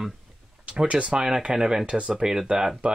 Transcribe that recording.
Which is fine. I kind of anticipated that.